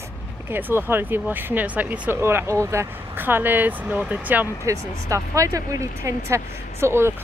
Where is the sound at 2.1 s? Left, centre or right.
Right.